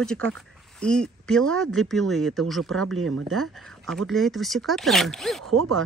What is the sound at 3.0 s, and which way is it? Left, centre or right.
Speech, right.